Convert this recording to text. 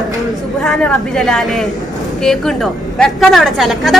സുബ്ഹാന റബ്ബി ജലാലേ, കേക്കുണ്ടോ? വെക്കത അവിടെ ചലക്കഥ.